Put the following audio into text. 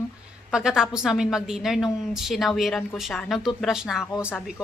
Pagkatapos namin mag-dinner, nung sinawiran ko siya, nag-toothbrush na ako. Sabi ko,